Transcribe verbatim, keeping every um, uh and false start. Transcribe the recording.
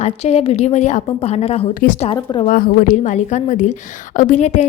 आजच्या या व्हिडिओमध्ये आपण पाहणार आहोत की स्टार प्रवाहवरील मालिकांमधील अभिनेत्यांची.